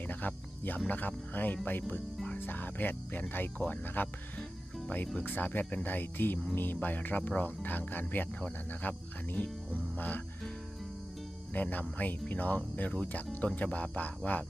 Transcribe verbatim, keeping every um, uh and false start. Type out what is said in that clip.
นะครับ ย้ำนะครับให้ไปปรึกษาแพทย์แผนไทยก่อนนะครับ ไปปรึกษาแพทย์แผนไทยที่มีใบรับรองทางการแพทย์เท่านั้นนะครับ อันนี้ผมมา แนะนำให้พี่น้องได้รู้จักต้นชบาป่าว่า